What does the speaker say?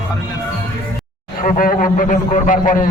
শুভ উদ্বোধন করবার পরে।